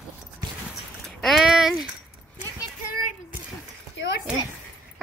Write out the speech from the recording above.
And Get to the right position. Here, watch this.